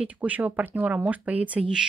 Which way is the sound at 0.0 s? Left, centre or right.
Right.